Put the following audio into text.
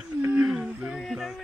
Little duck.